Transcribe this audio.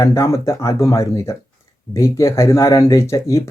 രണ്ടാമത്തെ ആൽബമായിരുന്നു ഇത്. BK Harinarayanan രചിച്ച ഈ